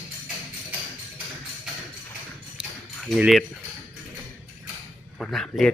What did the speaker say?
อันนี้เลส หม้อน้ำเลส